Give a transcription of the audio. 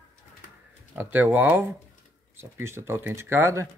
Até o alvo. Essa pista está autenticada.